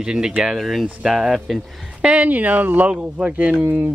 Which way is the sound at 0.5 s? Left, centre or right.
Centre.